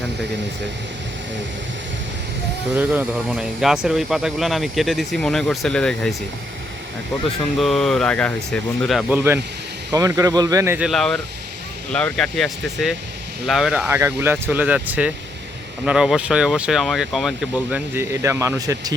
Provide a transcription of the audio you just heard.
এখান থেকে নিচে। এই যে চোরের কোনো ধর্ম নাই। গাছের ওই পাতাগুলো আমি কেটে দিছি, মনে করছে লেদে খাইছি। আর কত সুন্দর আগা হয়েছে। বন্ধুরা বলবেন, কমেন্ট করে বলবেন, এই যে লাউয়ের কাঠি আসতেছে, লাউয়ের আগাগুলা চলে যাচ্ছে। আপনারা অবশ্যই অবশ্যই আমাকে কমেন্টকে বলবেন যে এটা মানুষের ঠিক।